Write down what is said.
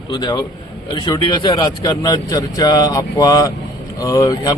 तो द्यावं. कारण शेवटी कसं आहे, राजकारणात चर्चा, अफवा ह्या.